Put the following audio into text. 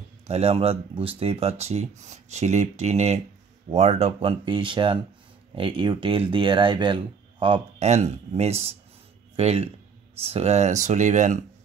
তাহলে আমরা বুঝতেই পারছি, she lived in a world of confusion until the arrival of Miss Field Sullivan.